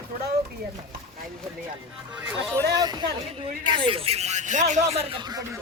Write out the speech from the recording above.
છોડાવો કે યાર મારે. કાયદેસર નહીં આલું. આ છોડાવો કે ખાલી? દોરી ના લઈ લો. ના લો, અમારે કશું પડી.